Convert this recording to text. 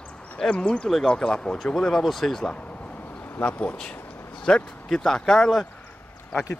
É muito legal aquela ponte. Eu vou levar vocês lá na ponte, certo? Aqui tá a Carla, aqui.